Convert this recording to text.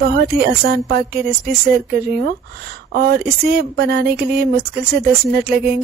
बहुत ही आसान पाक की रेसिपी शेयर कर रही हूँ और इसे बनाने के लिए मुश्किल से 10 मिनट लगेंगे।